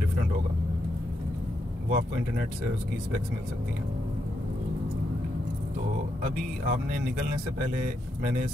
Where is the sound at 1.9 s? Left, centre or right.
Right.